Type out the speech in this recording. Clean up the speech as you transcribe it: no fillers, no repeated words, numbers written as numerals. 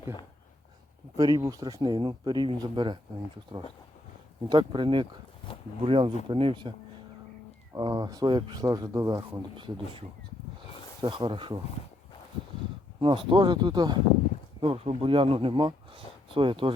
Пирій був страшний, ну пирій він забере, то нічого страшного. Він так приник, бур'ян зупинився, а соя пішла вже доверху після дощу. Все хорошо. У нас теж тут, добре, що бур'яну нема, соя теж.